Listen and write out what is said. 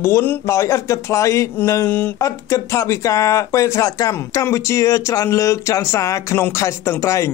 4ដោយឥតគិតថ្លៃនិងឥតគិតថវិកាបេសកកម្មកម្ពុជាច្រើនលើកច្រើនសារក្នុងខេត្តស្ទឹងត្រែង។